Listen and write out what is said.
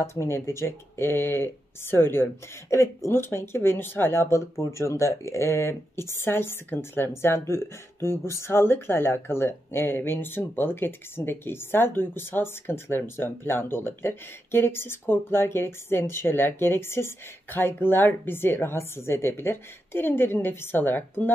Tatmin edecek söylüyorum. Evet, unutmayın ki Venüs hala Balık burcunda, içsel sıkıntılarımız, yani duygusallıkla alakalı Venüs'ün balık etkisindeki içsel duygusal sıkıntılarımız ön planda olabilir. Gereksiz korkular, gereksiz endişeler, gereksiz kaygılar bizi rahatsız edebilir. Derin derin nefes alarak bunlar